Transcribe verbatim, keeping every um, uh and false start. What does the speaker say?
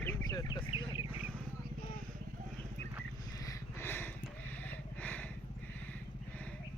Shirt कसलं झालं?